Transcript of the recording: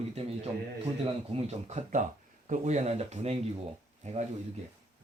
그렇기 때문에 좀 불 들어가는 구멍이 좀 컸다. 그 위에는 이제 분행기고 해가지고 이렇게.